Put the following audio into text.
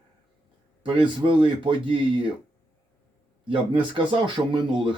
Призвели події, я б не сказав, що минулих.